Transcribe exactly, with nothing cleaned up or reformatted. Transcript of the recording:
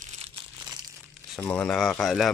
Sa mga nakakaalam.